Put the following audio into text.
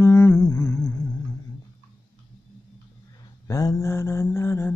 La la la la.